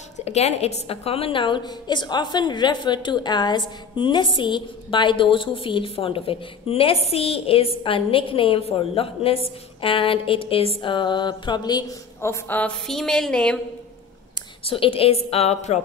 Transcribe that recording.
Again, it's a common noun, is often referred to as Nessie by those who feel fond of it. Nessie is a nickname for Loch Ness, and it is probably of a female name. So it is a proper.